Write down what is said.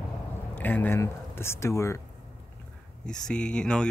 And then the Stewart. You see, you know.